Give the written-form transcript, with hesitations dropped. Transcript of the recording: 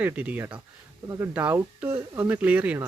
ഇട്ടിരിക്കുക കേട്ടോ. അപ്പോൾ നമുക്ക് ഡൗട്ട് ഒന്ന് ക്ലിയർ ചെയ്യണം.